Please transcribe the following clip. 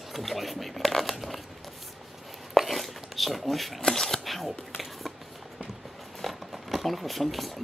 The wife may be done, haven't it? So I found a power brick. Kind of a funky one.